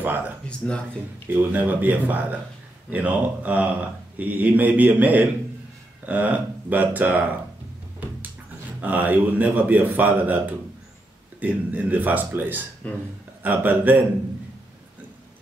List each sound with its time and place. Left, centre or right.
0.0 s speech: right
0.5 s speech: centre
1.3 s speech: right
8.8 s speech: centre
12.8 s speech: centre
13.4 s speech: right